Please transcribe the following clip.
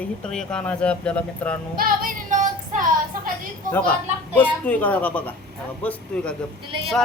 Heater एक आणायचं आहे आपल्याला मित्रांनो. बहिणीनं सकाळची इतकं हो का? गार लागतंय. बसतोय का? हो का बघा, हो का, बसतोय का गप? तिला.